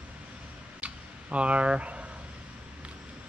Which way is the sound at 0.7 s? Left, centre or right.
Right.